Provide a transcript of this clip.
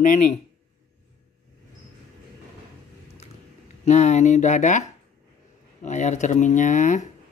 Ini. Nah, ini udah ada layar cerminnya.